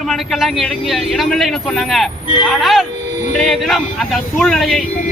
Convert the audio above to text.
மனுக்கெல்லாம் இங்க இடமில்லைன்னு சொன்னாங்க. ஆனால் இன்றைய தினம் அந்த சூழ்நிலையை